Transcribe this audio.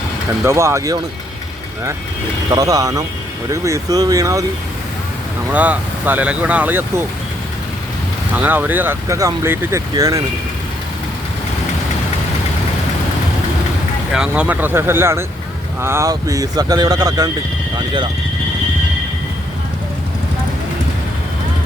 എന്തോ ഭാഗ്യമാണ്. ഇത്ര സാധനം ഒരു പീസ് വീണാൽ മതി, നമ്മുടെ തലയിലൊക്കെ വീണ ആൾ ചത്തു. അങ്ങനെ അവർ ഒക്കെ കംപ്ലീറ്റ് ചെക്ക് ചെയ്യണാണ്. എളങ്കുളം മെട്രോ സ്റ്റേഷനിലാണ് ആ പീസൊക്കെ ഇവിടെ കിടക്കാനുണ്ട്, കാണിച്ചു തരാം.